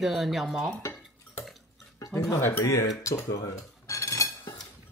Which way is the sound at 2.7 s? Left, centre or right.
Left.